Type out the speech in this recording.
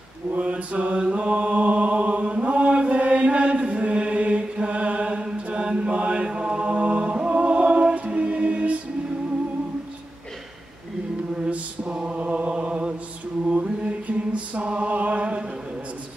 Words alone are vain and vacant, and my heart is mute. In response to aching silence.